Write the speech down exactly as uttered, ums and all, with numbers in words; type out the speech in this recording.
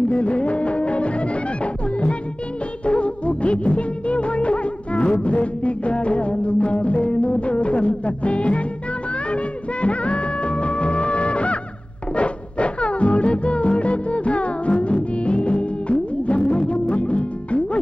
ముల్లంటి నీ చూపు గిచ్చింది ఒళ్ళంతా, ముద్దెట్టి గాయాలు మా పేను రోజంతా. పేరంత మానించరా, ఉడుకు ఉడుకుగా ఉంది. యమ్మ యమ్మ.